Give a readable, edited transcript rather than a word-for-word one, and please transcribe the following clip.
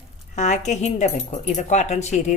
ಹಾಕಿ ಹಿಂಡಬೇಕು. ಇದು ಕಾಟನ್ ಸೀರೆ.